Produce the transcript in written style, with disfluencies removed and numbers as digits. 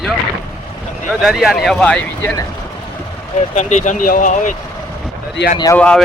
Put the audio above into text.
જો દરિયાની હવા આવી છે ને. ઠંડી ઠંડી હવા આવે. દરિયાની હવા આવે.